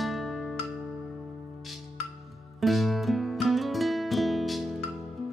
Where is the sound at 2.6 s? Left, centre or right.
Centre.